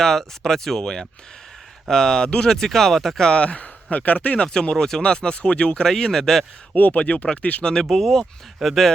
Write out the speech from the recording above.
Спрацьовує. Дуже цікава така картина в цьому році. У нас на сході України, де опадів практично не було, де